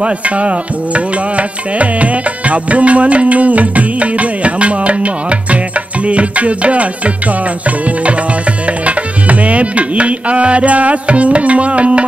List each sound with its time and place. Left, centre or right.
0.0 s music: right
8.8 s music: right